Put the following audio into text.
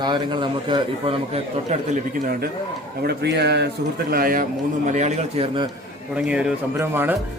സാധനങ്ങൾ നമുക്ക് ഇപ്പോൾ തൊട്ടടുത്ത് ലഭിക്കുന്നുണ്ട്. നമ്മുടെ പ്രിയ സുഹൃത്തുക്കളായ 3 മലയാളികൾ ചേർന്ന് തുടങ്ങിയ ഒരു സംരംഭമാണ്.